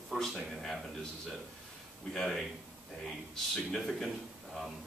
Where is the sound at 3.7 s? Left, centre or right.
Centre.